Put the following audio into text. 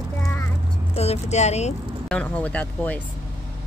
Those are for Daddy. Donut hole without the boys.